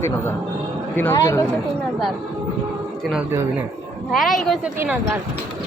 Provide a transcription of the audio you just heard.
3000, 3000 দিয়ে হবে না। 3000। 3000 দিয়ে হবে না। হ্যাঁ, কইছে 3000।